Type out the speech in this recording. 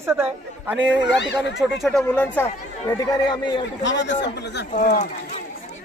दिसत आहे आणि या ठिकाणी छोट्या छोट्या मुलांचा या ठिकाणी आम्ही या ठिकाणी.